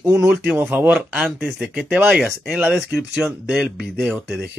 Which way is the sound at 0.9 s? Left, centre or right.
Centre.